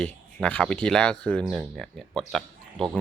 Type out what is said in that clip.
นะครับ วิธีแรกก็คือ1เนี่ยปลดจากตัว